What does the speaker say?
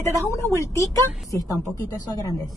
¿Te das una vueltica? Si está un poquito eso grande.